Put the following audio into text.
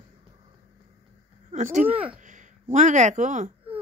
अनि तिमी उहाँ गएको?